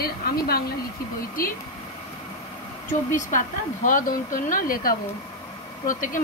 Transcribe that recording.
আমি বাংলা লিখি বইটি 24 পাতা ধ দন্তন্য লেখাবো। প্রত্যেকে।